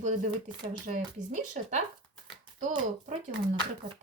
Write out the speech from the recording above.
Буде дивитися вже пізніше, так? То протягом, наприклад,